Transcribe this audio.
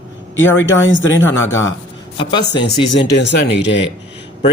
AR Times သတင်းဌာနကအပတ်စဉ်စီစဉ်တင်ဆက်နေတဲ့။